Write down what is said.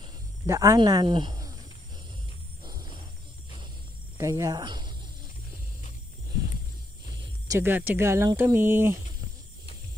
Daanan. Kaya tiyaga-tiyaga lang kami.